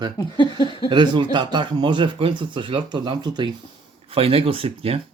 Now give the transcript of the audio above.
Rezultatach. Może w końcu coś lotto nam tutaj fajnego sypnie.